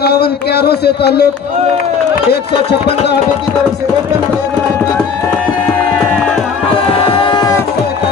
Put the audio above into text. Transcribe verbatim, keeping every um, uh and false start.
इक्यावन क्यारों से ताल्लुक एक सौ छप्पन का की तरफ से ओपन।